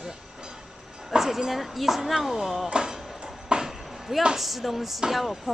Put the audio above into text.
而且今天医生让我不要吃东西，要我空。